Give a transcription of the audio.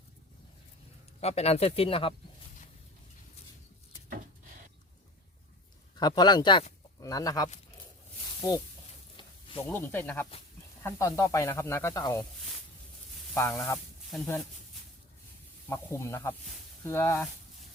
ก็เป็นอันเสร็จสิ้นนะครับ ครับพอหลังจากนั้นนะครับ ปลูก ลงหลุมเสร็จนะครับ ขั้นตอนต่อไปนะครับนะก็จะเอา ฟางนะครับ เพื่อนๆมาคุมนะครับ เพื่อ